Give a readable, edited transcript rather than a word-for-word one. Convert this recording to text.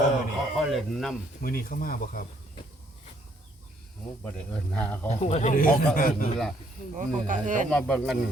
เขาเล่นน้ำ มื้อนี้เข้ามาบ่ครับ โอ้บ่ได้เอิ้นหาเขา เขาก็เอิ้นนี่ล่ะ นี่ให้เขามาเบิ่งอันนี้